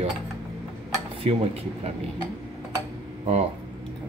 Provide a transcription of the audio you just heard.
Ó. Filma aqui pra mim. Ó.